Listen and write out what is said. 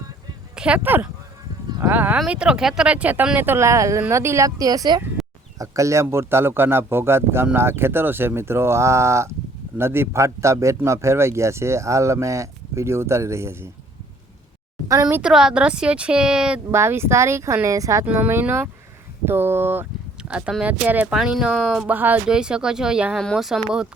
ખેતર? હા મિત્રો, ખેતર જ છે. તમને તો નદી લાગતી હશે. આ કલ્યાણપુર તાલુકાના ભોગાત ગામના આ ખેતરો છે મિત્રો. આ નદી ફાટતા બેટમાં ફેરવાઈ ગયા છે. હાલ અમે વિડીયો ઉતારી રહ્યા છીએ. અને મિત્રો, આ દ્રશ્ય છે 22 તારીખ અને 7મો મહિનો. તો આ તમે અત્યારે પાણીનો બહાવ જોઈ શકો છો. યહાં મોસમ બહુ.